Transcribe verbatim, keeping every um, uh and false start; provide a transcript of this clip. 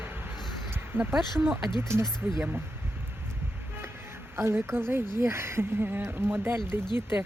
На першому, а діти на своєму. Але коли є модель, де діти